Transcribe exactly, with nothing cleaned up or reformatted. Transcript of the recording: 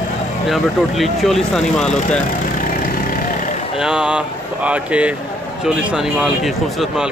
यहाँ पे टोटली चोलिस्तानी माल होता है। यहाँ आके चोलिस्तानी माल की खूबसूरत माल।